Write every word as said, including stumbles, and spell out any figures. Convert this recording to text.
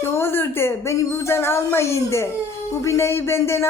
Ne olur de, beni buradan almayın de. Bu binayı benden.